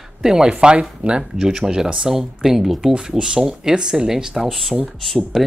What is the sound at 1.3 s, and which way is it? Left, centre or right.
Speech, centre.